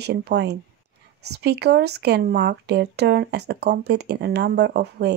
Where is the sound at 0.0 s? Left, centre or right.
Right.